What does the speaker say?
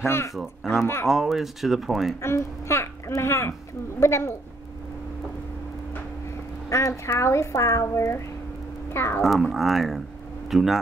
Pencil, and I'm always to the point. I'm hat. I'm a hat. What I mean? I'm cauliflower. I'm an iron. Do not.